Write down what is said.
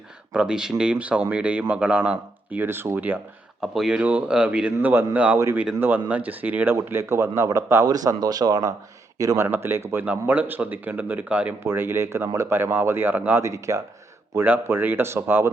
പ്രതീഷിന്റെയും സൗമ്യയുടെയും മകളാണ് ഈ ഒരു സൂര്യ. അപ്പോൾ ഈ ഒരു വിരുന്ന് വന്ന് ആ ഒരു വിരുന്ന് വന്ന് ജസീനയുടെ വീട്ടിലേക്ക് വന്ന് അവിടുത്തെ ആ ഒരു സന്തോഷമാണ് ഈ ഒരു മരണത്തിലേക്ക് പോയി. നമ്മൾ ശ്രദ്ധിക്കേണ്ടുന്ന ഒരു കാര്യം, പുഴയിലേക്ക് നമ്മൾ പരമാവധി ഇറങ്ങാതിരിക്കുക. പുഴയുടെ സ്വഭാവം.